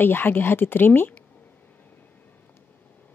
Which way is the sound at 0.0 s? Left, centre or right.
Left.